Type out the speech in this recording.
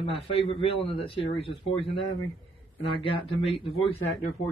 My favorite villain of that series was Poison Ivy, and I got to meet the voice actor of Poison.